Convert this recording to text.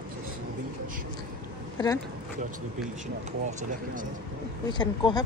To the beach. Pardon? Go to the beach in a quarter deck, it says. We can go have.